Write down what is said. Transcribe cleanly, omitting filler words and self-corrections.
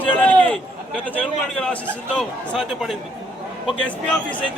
చేయడానికి గత జగన్మోహన్ గారి ఆశీస్సులతో సాధ్యపడింది. ఒక ఎస్పీ ఆఫీస్ అయితే.